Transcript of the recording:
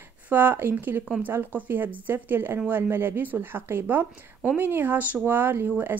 فيمكن لكم تعلقوا فيها بزاف ديال أنواع الملابس والحقيبه. و mini hachoir اللي هو.